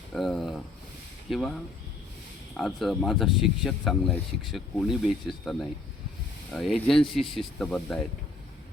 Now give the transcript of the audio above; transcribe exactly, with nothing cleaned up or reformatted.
किंवा आज माझा शिक्षक चांगला आहे, शिक्षक कोणी बेशिस्त नाही, एजन्सी शिस्तबद्ध आहेत.